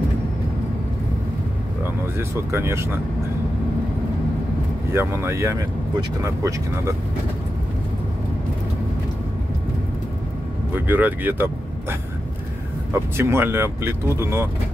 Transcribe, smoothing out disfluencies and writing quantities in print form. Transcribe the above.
Да, но здесь вот, конечно, яма на яме, кочка на кочке. Надо выбирать где-то оптимальную амплитуду, но